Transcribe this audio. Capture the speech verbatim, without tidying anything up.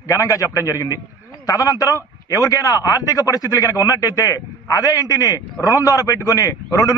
ఘనంగా చెప్పడం జరిగింది. తదనంతరం ఎవరికైనా ఆర్థిక పరిస్థితులు కనుక ఉన్నట్టయితే అదే ఇంటిని రుణం ద్వారా పెట్టుకుని రెండు.